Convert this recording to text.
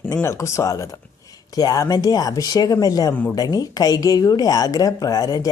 നിങ്ങൾക്ക് സ്വാഗതം. രാമന്റെ അഭിഷേകമെല്ലാം മുടങ്ങി കൈകേയിയുടെ ആഗ്രഹപ്രകാരം.